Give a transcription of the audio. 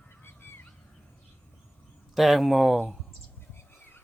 แตงโม